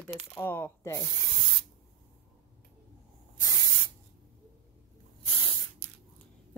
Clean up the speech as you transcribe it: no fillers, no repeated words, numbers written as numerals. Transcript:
This all day.